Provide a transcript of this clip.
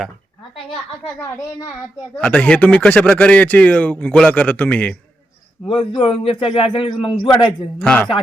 आता हे असं झाड आहे ना त्याचं. आता हे तुम्ही कशा प्रकारे याची गोळा करता तुम्ही हे? वर जोड मग जोडायचं. हा. असं.